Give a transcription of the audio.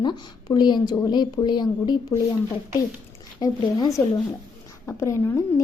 புளியஞ்சோலை, புளியங்குடி, புளியம்பட்டி இப்படியெல்லாம் சொல்லுவாங்க. அப்புறம் என்னென்னா